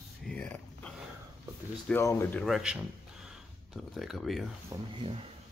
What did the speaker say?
Yeah, but this is the only direction to take a view from here.